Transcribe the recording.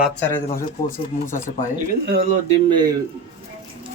বাচ্চারা যে প্রচুর মুছ আছে পায়ে। এগুলো হলো ডিম।